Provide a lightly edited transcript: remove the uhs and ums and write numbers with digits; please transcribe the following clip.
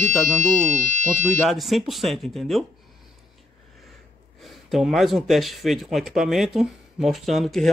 Tá dando continuidade 100%, entendeu? Então, mais um teste feito com o equipamento, mostrando que